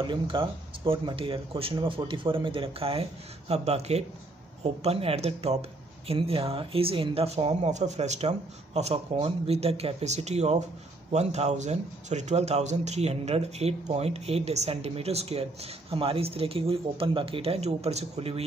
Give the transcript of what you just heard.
Volume का spot material. Question number 44 हमें दे रखा है, a bucket open at the top is in the form of a frustum of a cone with the capacity of 12,308.8 centimetre square. हमारी इस तरह की कोई ओपन बकेट है जो ऊपर से खुली हुई।